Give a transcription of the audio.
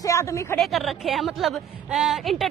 से आदमी खड़े कर रखे हैं, मतलब इंटर।